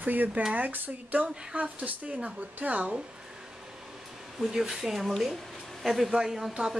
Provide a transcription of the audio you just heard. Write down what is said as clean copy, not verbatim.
For your bag, so you don't have to stay in a hotel with your family, everybody on top.